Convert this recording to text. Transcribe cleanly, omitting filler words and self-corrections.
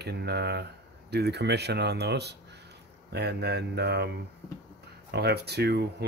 Can do the commission on those, and then I'll have two.